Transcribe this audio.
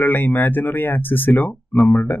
imaginary ആക്സിസിലോ നമ്മളുടെ